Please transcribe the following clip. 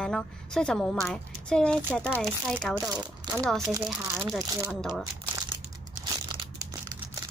咯，所以就冇買。所以呢隻都係西九度揾到我死死下，咁就終於揾到啦。